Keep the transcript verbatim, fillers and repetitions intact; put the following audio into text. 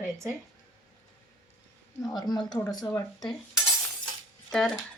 करायचं आहे. नॉर्मल थोडंसं वाटतंय. तर.